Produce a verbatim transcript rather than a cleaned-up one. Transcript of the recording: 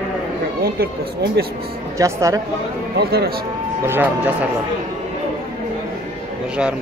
Он төрт бас, он бес бас. Жастары? Полторашка. Бір жарым жасарлар. Бір жарым.